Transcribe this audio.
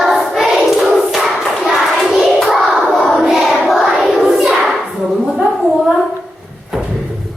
Спинюся, я нікого не боюся. Зробимо два кола.